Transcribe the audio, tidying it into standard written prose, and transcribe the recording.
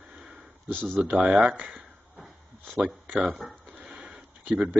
This is the Diac. It's like, to keep it